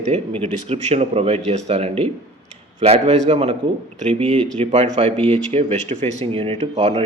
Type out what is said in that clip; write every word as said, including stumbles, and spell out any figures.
అయితే మీకు డిస్క్రిప్షన్లో ప్రొవైడ్ చేస్తానండి. ఫ్లాట్ వైజ్గా మనకు three B three point five B H K west facing unit corner.